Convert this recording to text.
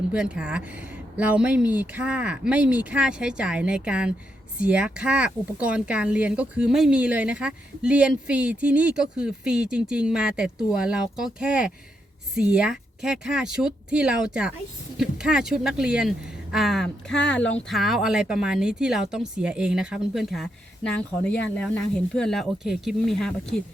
เพื่อนๆค่ะ เราไม่มีค่าใช้จ่ายในการเสียค่าอุปกรณ์การเรียนก็คือไม่มีเลยนะคะ เรียนฟรีที่นี่ก็คือฟรีจริง ๆ มาแต่ตัวเราก็แค่เสียแค่ค่าชุดที่เราจะ ค่าชุดนักเรียนค่ารองเท้าอะไรประมาณนี้ที่เราต้องเสียเองนะคะเพื่อนๆค่ะนางขออนุญาตแล้วนางเห็นเพื่อนแล้วโอเค Give me have a kiss.